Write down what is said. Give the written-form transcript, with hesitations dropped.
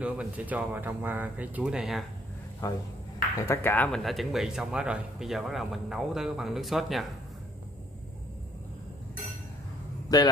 Nữa mình sẽ cho vào trong cái chuối này ha. Rồi thì tất cả mình đã chuẩn bị xong hết rồi. Bây giờ bắt đầu mình nấu tới cái phần nước sốt nha. Đây là.